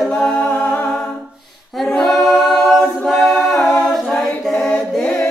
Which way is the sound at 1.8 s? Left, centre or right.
Centre.